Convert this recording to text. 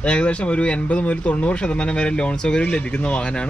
ഏകദേശം ഒരു 80 മുതൽ 90% വരെ ലോൺ സൗകര്യം ലഭിക്കുന്ന വാഹനമാണ്.